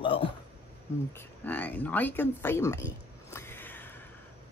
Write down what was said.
Okay, now you can see me.